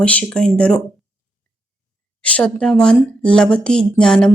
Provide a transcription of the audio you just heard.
ಅವಶ್ಯಕ ಎಂದರು. ಶ್ರದ್ಧಾವಾನ್ ಲಭತಿ ಜ್ಞಾನಂ.